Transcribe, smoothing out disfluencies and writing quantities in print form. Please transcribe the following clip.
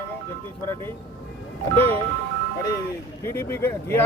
జగదీశ్వర్ రెడ్డి అంటే మరి టీడీపీ.